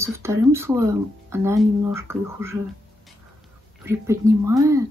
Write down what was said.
Со вторым слоем она немножко их уже приподнимает.